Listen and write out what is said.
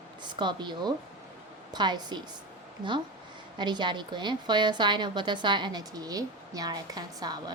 Scorpio, Pisces နော်အဲ့ဒီရာသီကွင် fire sign နဲ့ water sign energy တွေများတဲ့ Cancer ပေါ့။